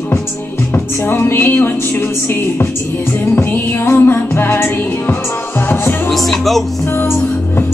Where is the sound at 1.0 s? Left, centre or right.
Left.